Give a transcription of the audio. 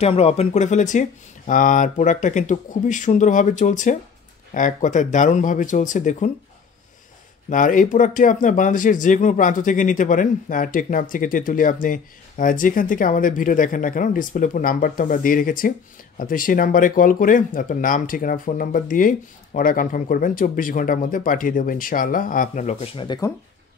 আমরা ওপেন করে ফেলেছি, আর প্রোডাক্টটা কিন্তু খুবই সুন্দরভাবে চলছে, এক কথায় দারুণভাবে চলছে দেখুন। আর এই প্রোডাক্টটি আপনার বাংলাদেশের যে কোনো প্রান্ত থেকে নিতে পারেন, টেকনাফ থেকে তেঁতুলিয়া, আপনি যেখান থেকে আমাদের ভিডিও দেখেন না কেন, ডিসপ্লে উপর নাম্বার তো আমরা দিয়ে রেখেছি, আপনি সেই নাম্বারে কল করে আপনার নাম, ঠিকানা, ফোন নাম্বার দিয়েই অর্ডার কনফার্ম করবেন। 24 ঘন্টার মধ্যে পাঠিয়ে দেবো ইনশাআল্লাহ আপনার লোকেশনে। দেখুন।